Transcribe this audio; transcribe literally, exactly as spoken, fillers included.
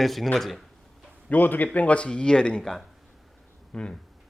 수 있는 거지. 요거 두 개 뺀 것이 이해야 되니까. 음.